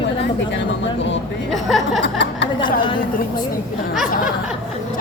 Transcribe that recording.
Wala, hindi ka naman mag-open. Nag-aaral ngayon.